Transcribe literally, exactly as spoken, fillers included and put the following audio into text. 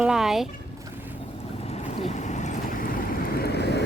หลาย นี่